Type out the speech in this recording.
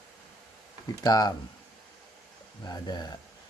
Hitam. Nggak ada.